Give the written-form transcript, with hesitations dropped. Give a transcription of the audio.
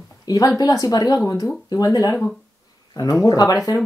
Y lleva el pelo así para arriba como tú, igual de largo. Ah, no, un gorro. Para parecer un